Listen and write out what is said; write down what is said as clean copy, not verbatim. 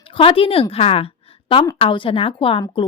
ข้อที่ 1 ค่ะ ต้องเอาชนะความกลัว